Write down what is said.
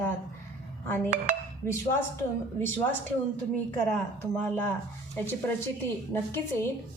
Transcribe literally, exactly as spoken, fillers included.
आणि विश्वास ठेवून विश्वास ठेवून तुम्ही करा, तुम्हाला याची प्रचिती नक्कीच येईल.